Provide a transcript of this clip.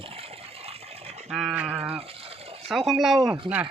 เสาของเรานะ